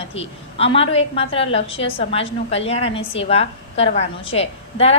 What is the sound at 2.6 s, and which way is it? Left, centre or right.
A woman's voice, left.